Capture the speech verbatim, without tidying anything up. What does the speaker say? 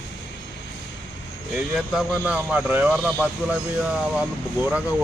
ఏం చేస్తామన్నా, మా డ్రైవర్ల బతుకుల మీద వాళ్ళు ఘోరంగా.